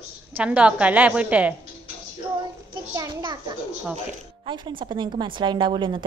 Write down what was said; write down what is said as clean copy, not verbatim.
ചന്തമാക്കാം അല്ലേ പോയിട്ട്? പോയിട്ട് ചണ്ടാക്കാം. Okay. Hi friends, അപ്പോൾ നിങ്ങൾക്ക് മനസ്സിലായിണ്ടാവുമല്ലോ ഇന്നത്തെ.